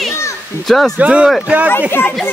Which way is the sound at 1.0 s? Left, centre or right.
Centre.